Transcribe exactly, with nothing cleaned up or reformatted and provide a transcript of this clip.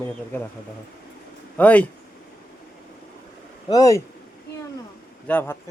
মেয়েদেরকে দেখো দেখো। ওই ওই যা ভাত।